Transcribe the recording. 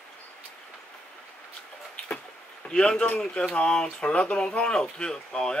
이현정님께서 전라도랑 서울이 어떻게 가까워요?